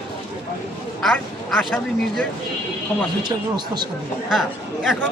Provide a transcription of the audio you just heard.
আর আসামি নিজে ক্ষমা বিচার ব্যবস্থা স্বাধীন। হ্যাঁ, এখন।